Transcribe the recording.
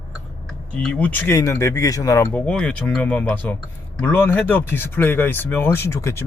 이 우측에 있는 내비게이션을 안 보고 이 정면만 봐서, 물론 헤드업 디스플레이가 있으면 훨씬 좋겠지만.